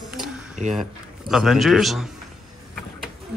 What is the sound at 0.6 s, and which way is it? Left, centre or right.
Speech, right.